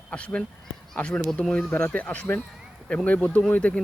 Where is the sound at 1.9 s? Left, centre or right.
Left.